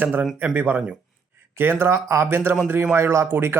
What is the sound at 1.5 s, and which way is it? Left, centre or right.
Speech, right.